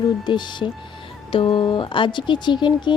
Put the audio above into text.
উদ্দেশ্যে। তো আজকে চিকেন।